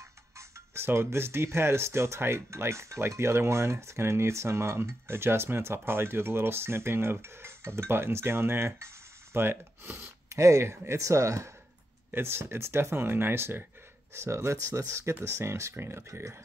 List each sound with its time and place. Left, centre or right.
0.4 s speech: right
10.3 s speech: right
12.1 s speech: right
14.1 s speech: right
16.1 s speech: right